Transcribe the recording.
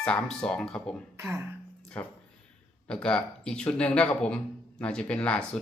32 ครับผม ค่ะ ครับ แล้วก็อีกชุดหนึ่งนะครับผม น่าจะเป็นล่าสุด